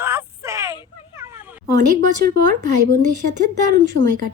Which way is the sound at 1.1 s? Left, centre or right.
Centre.